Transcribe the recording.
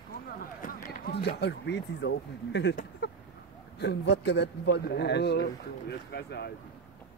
Ja, Spezi saufen die. So ein Wodka-Wetten von. Jetzt Fresse halten.